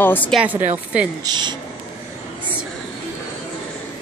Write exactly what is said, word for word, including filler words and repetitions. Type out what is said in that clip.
Oh, Scaffodil Finch.